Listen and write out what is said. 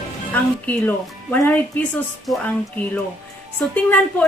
Ang kilo. 100 pesos po ang kilo. So tingnan po.